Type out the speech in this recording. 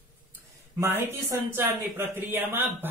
માહિતી સંચારની પ્રક્રિયામાં.